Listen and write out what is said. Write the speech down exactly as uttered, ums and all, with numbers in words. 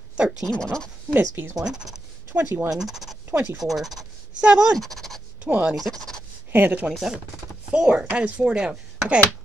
thirteen, one off. Miss P's one, twenty-one, twenty-four, seven, twenty-six, and a twenty-seven. Four. That is four down. Okay.